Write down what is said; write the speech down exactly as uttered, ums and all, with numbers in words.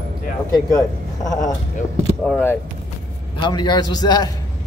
Yeah. Okay, good. Yep. All right. How many yards was that?